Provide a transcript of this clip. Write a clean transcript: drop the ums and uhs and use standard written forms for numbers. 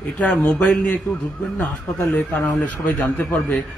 এটা মোবাইল নিয়ে কেউ ঢুকবেন না হাসপাতালে, তা না হলে সবাই জানতে পারবে।